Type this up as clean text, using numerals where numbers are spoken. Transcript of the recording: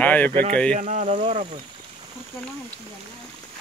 Ay, yo pequé ahí. No nada la lora, pues. ¿Por qué no sentía nada?